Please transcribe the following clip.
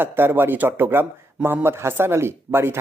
আক্তার, বাড়ি চট্টগ্রাম, মোহাম্মদ হাসান আলী, বাড়ি।